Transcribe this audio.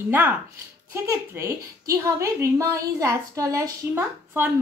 না, সেক্ষেত্রে কি হবে? Rima is as tall as Seema. For.